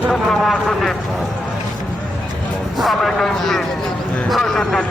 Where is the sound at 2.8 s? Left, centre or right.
Centre.